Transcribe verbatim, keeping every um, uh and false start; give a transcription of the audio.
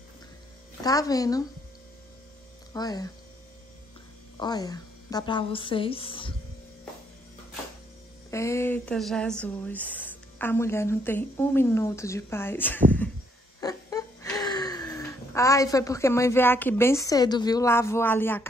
Tá vendo? Olha. Olha, dá pra vocês? Eita, Jesus. A mulher não tem um minuto de paz. Ai, foi porque mãe veio aqui bem cedo, viu? Lavou ali a